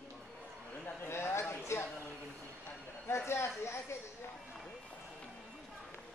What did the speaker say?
哎，爱食，那这是爱食。